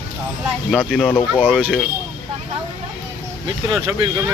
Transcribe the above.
જ્ઞાતિના લોકો આવે છે. મિત્ર સબીલ.